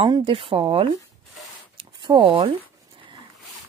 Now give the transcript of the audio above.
They fall, fall.